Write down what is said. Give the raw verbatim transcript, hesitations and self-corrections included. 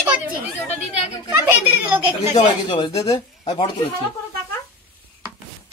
করছিস? সব ভেতরে দিল কেকটা। কিছু হবে, কিছু হবে, দে দে, আমি ফটো তুলেছি।